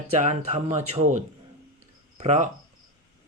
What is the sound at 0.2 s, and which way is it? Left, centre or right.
Speech, right.